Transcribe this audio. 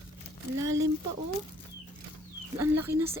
Lalim pa oh. Ang laki na sa